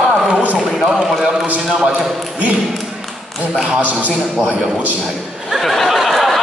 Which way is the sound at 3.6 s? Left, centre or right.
Right.